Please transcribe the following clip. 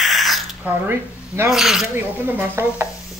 Cautery. Now I'm going to gently open the muscle.